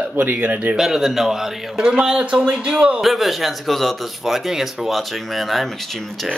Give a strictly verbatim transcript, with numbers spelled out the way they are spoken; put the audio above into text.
What are you gonna do? Better than no audio. Never mind, it's only duo. Whatever chance to close out this vlog, thank you guys for watching, man. I'm extremely tired.